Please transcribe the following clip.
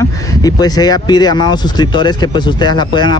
Y pues ella pide, amados suscriptores, que pues ustedes la puedan